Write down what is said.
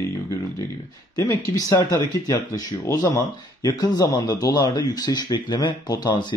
Görüldüğü gibi. Demek ki bir sert hareket yaklaşıyor. O zaman yakın zamanda dolarda yükseliş bekleme potansiyeli.